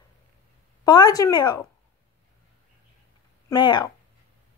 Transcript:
Pode, Mel. Mel.